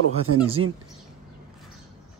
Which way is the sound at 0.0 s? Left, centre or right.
Right.